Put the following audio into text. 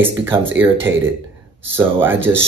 Becomes irritated. So I just